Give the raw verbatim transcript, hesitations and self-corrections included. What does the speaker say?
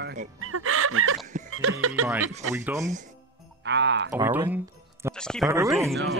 All right, are we done? Ah. Are we done? Just keep Are we? No.